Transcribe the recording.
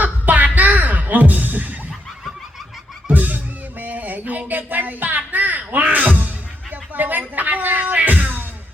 ปาดหน้า ยังมีแม่อยู่ ไอเด็กแว้นปาดหน้าว้าว จะเฝ้า เด็กแว้นปาดหน้าว้าว